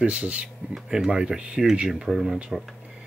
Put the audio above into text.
This has made a huge improvement to it.